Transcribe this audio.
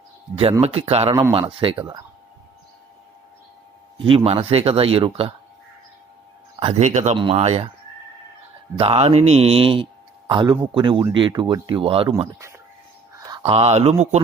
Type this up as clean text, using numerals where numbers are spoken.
జన్మకి కారణం మనసే కదా. ఈ మనసే కదా ఎరుక, అదే కదా మాయ. దానిని అలుముకుని ఉండేటువంటి వారు మనుషులు. ఆ అలుముకున్న